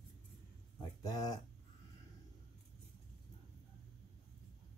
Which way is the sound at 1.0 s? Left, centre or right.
Centre.